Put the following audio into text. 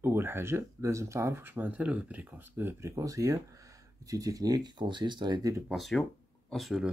أول حاجة لازم تعرف واش معناتها lever précoce. Lever précoce هي une technique qui consiste à aider le patient à se.